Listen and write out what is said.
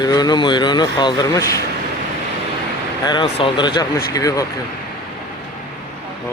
Kuyruğunu muyruğunu kaldırmış. Her an saldıracakmış gibi bakıyor.